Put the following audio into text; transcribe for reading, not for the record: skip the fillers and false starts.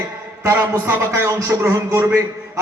তারা মুসাবাকায় অংশগ্রহণ করবে।